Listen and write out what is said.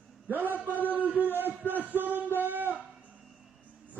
Yaratmadığımız bir enflasyonun da.